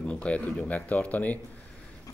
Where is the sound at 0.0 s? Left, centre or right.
Left.